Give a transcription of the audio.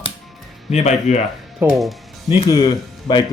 นี่ใบเกลือ โถ นี่คือใบเก